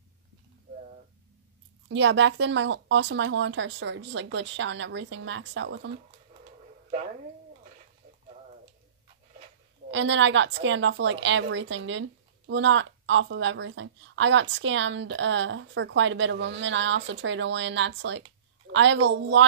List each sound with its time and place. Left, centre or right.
1.9 s a woman's voice: right
9.8 s a woman's voice: right